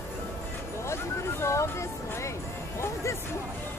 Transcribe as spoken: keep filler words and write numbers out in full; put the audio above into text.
Dođi brzo, ovde smo, ej. Ovde smo.